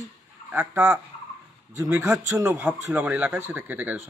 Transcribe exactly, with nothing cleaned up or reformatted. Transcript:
একটা যে মেঘাচ্ছন্ন ভাব ছিল আমার এলাকায়, সেটা কেটে গেছে।